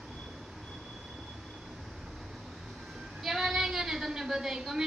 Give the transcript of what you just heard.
કેવા લાગ્યા ને તમને બધા કમેન્ટ.